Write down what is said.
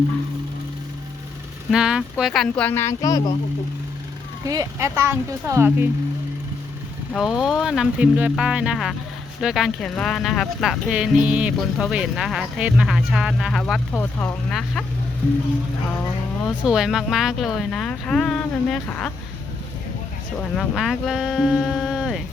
นะกวยกันกวางนางกล้อยบอก พี่แอตางจูเซอร์พี่ โอ้นำทีมด้วยป้ายนะคะ ด้วยการเขียนว่านะคะประเพณีบุญพระเวทนะคะ เทศมหาชาตินะคะ วัดโพธิ์ทองนะคะ อ๋อสวยมากๆเลยนะคะแม่ๆค่ะ สวยมากๆเลย